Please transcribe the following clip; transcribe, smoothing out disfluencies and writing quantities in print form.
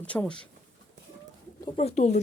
Çamur. Toprak doldur.